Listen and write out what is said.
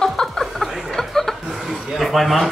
If my mum